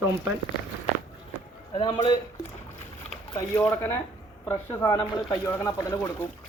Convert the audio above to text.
ചൊമ്പൻ അത് നമ്മൾ കയ്യോടക്കനെ ഫ്രഷ് സാധനം നമ്മൾ കയ്യോടക്കനെ അപ്പം തന്നെ കൊടുക്കും.